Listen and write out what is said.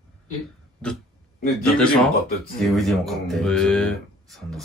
え、ね、DVD も買ったやつ。 DVD も買って。へサンド。